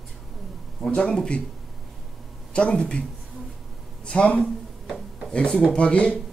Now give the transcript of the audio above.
작은 부피. 작은 부피. 3 x 곱하기.